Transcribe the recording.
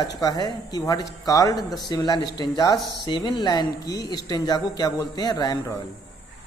आ चुका है कि what is called the seven line stanza. Seven line की स्टेंजा को क्या बोलते हैं? Rhyme royal.